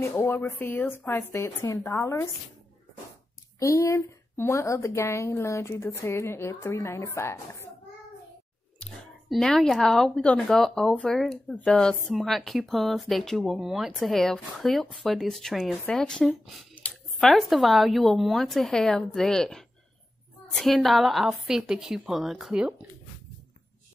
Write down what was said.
Oil refills priced at $10. And one of the Gain laundry detergent at $3.95. Now, y'all, we're going to go over the smart coupons that you will want to have clipped for this transaction. First of all, you will want to have that $10 off 50 coupon clip.